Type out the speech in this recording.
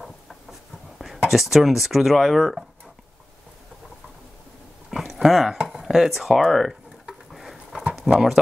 Just turn the screwdriver. It's hard. One more